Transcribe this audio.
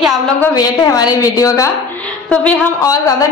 कि आप लोगों को वेट है हमारे वीडियो का, तो फिर हम और ज़्यादा।